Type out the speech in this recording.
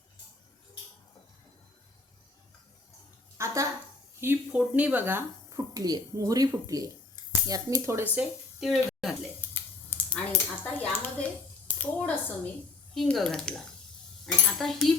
आता ही फोडणी बघा फुटली आहे, मोहरी फुटली आहे. यात मी थोडेसे तीळ घातले आणि आता यामध्ये थोडंसं मी हिंग घातला आणि आता ही.